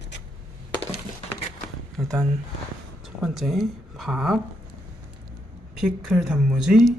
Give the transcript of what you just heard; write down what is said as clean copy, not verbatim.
일단 첫 번째 밥, 피클 단무지,